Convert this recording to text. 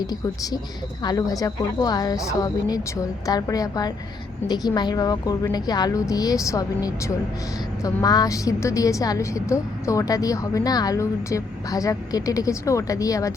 Ready করছি, আলু ভাজা করব আর সয়াবিনের ঝোল। তারপরে আবার দেখি মাহির বাবা করবে নাকি আলু দিয়ে সয়াবিনের ঝোল। তো মা সিদ্ধ দিয়েছে আলু সিদ্ধ, তো ওটা দিয়ে হবে না, আলু যে ভাজা কেটে রেখেছিলো ওটা দিয়ে আবার।